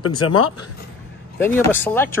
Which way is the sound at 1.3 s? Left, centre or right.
Centre.